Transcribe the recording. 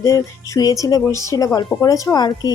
শুয়েছিলে, বসেছিলে, গল্প করেছো আর কি।